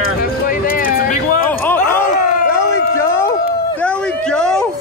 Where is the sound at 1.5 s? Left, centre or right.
Centre.